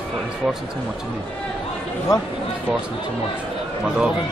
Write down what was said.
He's forcing too much, isn't he? What? He's forcing too much. Moldovan.